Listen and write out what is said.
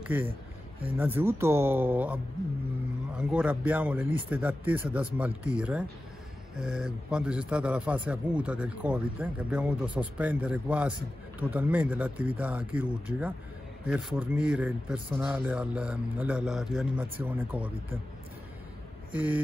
Che innanzitutto ancora abbiamo le liste d'attesa da smaltire, quando c'è stata la fase acuta del Covid, che abbiamo dovuto sospendere quasi totalmente l'attività chirurgica per fornire il personale alla rianimazione Covid. E